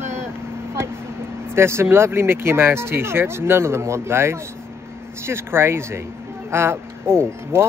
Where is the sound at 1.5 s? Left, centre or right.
Right.